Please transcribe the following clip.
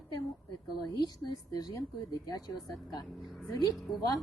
Тему екологічною стежинкою дитячого садка. Зверніть увагу.